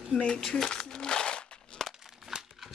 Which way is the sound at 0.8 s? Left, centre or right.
Centre.